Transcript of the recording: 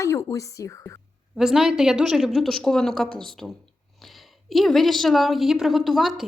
Усіх! Ви знаєте, я дуже люблю тушковану капусту. І вирішила її приготувати.